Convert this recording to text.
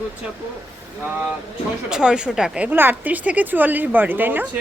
হচ্ছে আপু 600 টাকা। 600 টাকা। এগুলো 38 থেকে 44 বডি, তাই না?